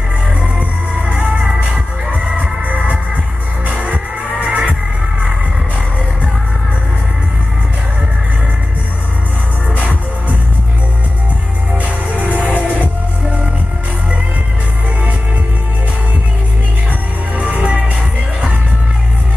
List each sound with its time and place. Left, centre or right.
0.6 s music: right
9.8 s music: right
11.8 s music: right
17.4 s music: right